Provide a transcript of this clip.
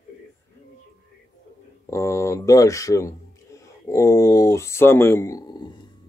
Дальше. Самый